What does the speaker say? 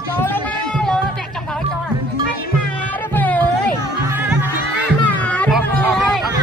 ចូលហើយណាលើតែចង់ក្រោយចូលហើយមកឬវើយហើយមកឬវើយ។